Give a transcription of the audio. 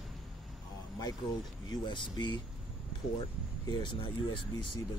Micro USB port. Here it's not USB-C, but